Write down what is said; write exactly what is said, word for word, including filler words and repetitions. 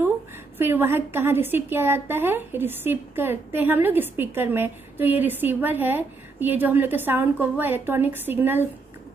फिर वहाँ कहाँ रिसीव किया जाता है, रिसीव करते हैं हम लोग स्पीकर में। जो ये रिसीवर है, ये जो हम लोग के साउंड को वो इलेक्ट्रॉनिक सिग्नल।